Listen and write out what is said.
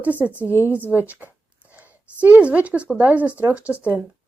Цієї звички. Всі звички складаються з трьох частин.